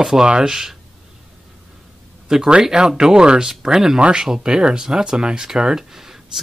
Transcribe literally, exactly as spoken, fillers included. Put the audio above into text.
Camouflage. The Great Outdoors, Brandon Marshall, Bears. That's a nice card. It's